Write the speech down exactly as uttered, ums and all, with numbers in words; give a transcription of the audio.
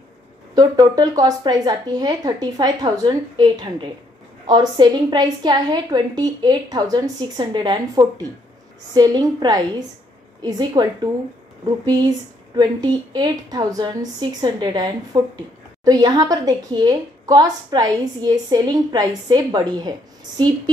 तो total cost price आती है thirty five thousand eight hundred और सेलिंग प्राइस क्या है twenty eight thousand six hundred and forty. Selling price is equal to rupees twenty eight thousand six hundred and forty. तो यहाँ पर देखिए, cost price ये selling price से बड़ी है। C P.